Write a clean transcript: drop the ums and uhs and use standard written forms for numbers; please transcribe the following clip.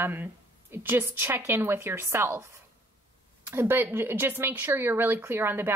Just check in with yourself. But just make sure you're really clear on the